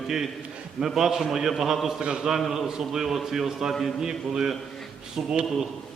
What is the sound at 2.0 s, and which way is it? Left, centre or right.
Speech, centre.